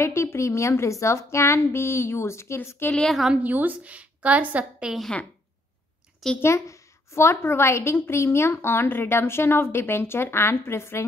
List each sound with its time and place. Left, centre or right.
0.0 s a woman's voice: left
3.1 s a woman's voice: centre
3.4 s a woman's voice: right
6.4 s a woman's voice: left